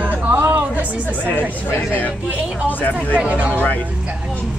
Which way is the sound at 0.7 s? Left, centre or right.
Right.